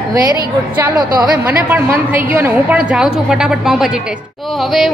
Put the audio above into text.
Very good. ચાલો, તો હવે મને પણ મન થઈ ગયું અને હું પણ જાઉં છું ફટાફટ પાઉંભાજી ટેસ્ટ. તો હવે.